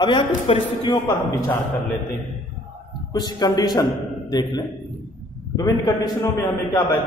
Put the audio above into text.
अब यहाँ कुछ परिस्थितियों पर हम विचार कर लेते हैं, कुछ कंडीशन देख लें। विभिन्न कंडीशनों में हमें क्या।